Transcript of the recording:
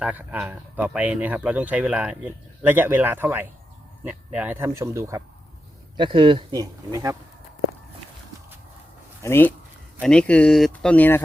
ต่อไปนะครับ เราต้องใช้เวลา ระยะเวลาเท่าไหร่ เนี่ยเดี๋ยวให้ท่านผู้ชมดูครับ ก็คือนี่เห็นไหมครับ อันนี้คือต้นนี้นะ